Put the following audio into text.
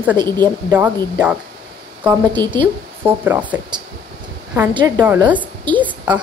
For the idiom dog eat dog, competitive for profit. $100 is a